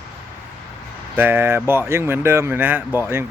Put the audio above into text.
แต่เบาะยังเหมือนเดิมอยู่นะฮะเบาะยัง